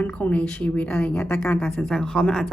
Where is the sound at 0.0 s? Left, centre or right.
Centre.